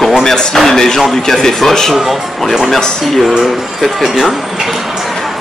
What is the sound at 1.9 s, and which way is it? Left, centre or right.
Speech, centre.